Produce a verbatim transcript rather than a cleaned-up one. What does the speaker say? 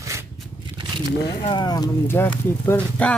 Semoga menjadi berkah.